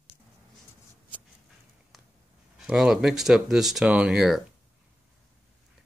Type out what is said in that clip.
Well, I've mixed up this tone here.